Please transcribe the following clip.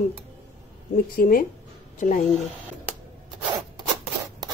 Mixie में चलाएंगे।